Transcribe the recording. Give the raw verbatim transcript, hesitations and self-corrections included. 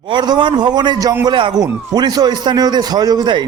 বর্ধমান ভবনের জঙ্গলে আগুন, পুলিশ ও স্থানীয়দের সহযোগিতায়।